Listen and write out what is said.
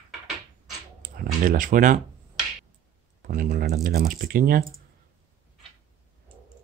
Arandelas fuera. Ponemos la arandela más pequeña.